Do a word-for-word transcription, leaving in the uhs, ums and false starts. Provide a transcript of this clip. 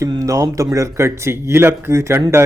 நாம் தமிழர் கட்சி இலக்கு.